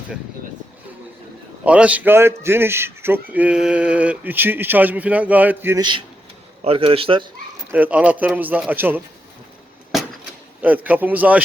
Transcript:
Evet. Araç gayet geniş. Çok iç hacmi falan gayet geniş arkadaşlar. Evet, anahtarımızı da açalım. Evet, kapımızı aç.